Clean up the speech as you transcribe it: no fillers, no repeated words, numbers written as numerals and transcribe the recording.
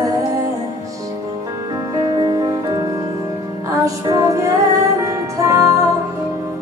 Aż powiem tak.